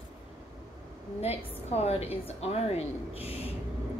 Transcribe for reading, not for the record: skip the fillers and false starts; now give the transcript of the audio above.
Next card is orange.